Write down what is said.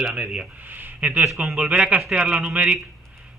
La media. Entonces, con volver a castearlo a numeric.